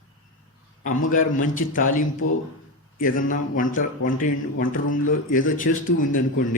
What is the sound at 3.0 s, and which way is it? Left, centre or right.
A man's voice, left.